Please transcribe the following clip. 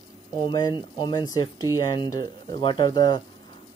Women safety and what are the